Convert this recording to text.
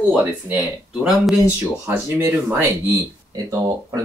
今日はですね、ドラム練習を始める前に、これ。